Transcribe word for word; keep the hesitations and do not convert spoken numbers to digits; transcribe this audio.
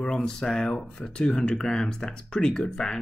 Were on sale for two hundred grams. That's pretty good value.